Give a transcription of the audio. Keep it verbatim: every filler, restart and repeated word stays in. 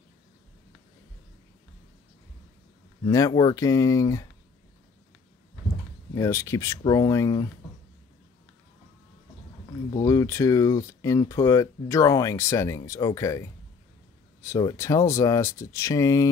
Networking. Yes, keep scrolling. Bluetooth, input, drawing settings. Okay. So it tells us to change.